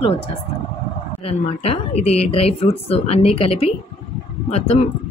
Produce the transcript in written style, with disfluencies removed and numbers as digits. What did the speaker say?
Close చేస్తాను అనమాట. ఇది డ్రై ఫ్రూట్స్ అన్నీ కలిపి మొత్తం.